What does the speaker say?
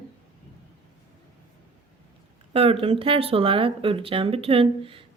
Ördüm. Ters olarak öreceğim. Bütün